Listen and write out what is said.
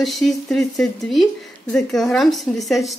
6,32 за кілограм 74.